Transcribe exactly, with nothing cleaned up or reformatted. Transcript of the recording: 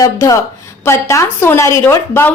उपलब्ध. पत्ता सोनारी रोड, बाव.